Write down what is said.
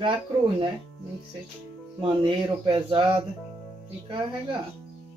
A cruz, né? Tem que ser maneira ou pesada. Tem que carregar.